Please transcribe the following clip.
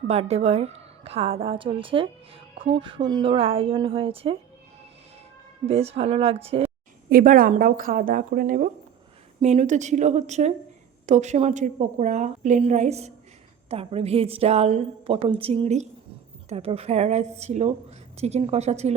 Birthday বয়ের খাওয়া দাওয়া চলছে। খুব সুন্দর আয়োজন হয়েছে, বেশ ভালো লাগছে। এবার আমরাও খাওয়া দাওয়া করে নেব। মেনুতে ছিল হচ্ছে তোপসে মাছের পকোড়া, প্লেন রাইস, তারপরে ভেজ ডাল, পটল চিংড়ি, তারপর ফ্রায়েড রাইস ছিল, চিকেন কষা ছিল।